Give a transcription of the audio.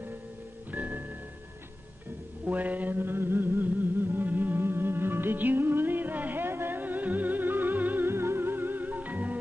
When did you leave heaven?